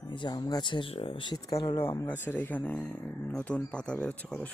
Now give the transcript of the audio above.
এই যে আম গাছের, শীতকাল হলো আম গাছের এখানে নতুন পাতা বেরোচ্ছে কত।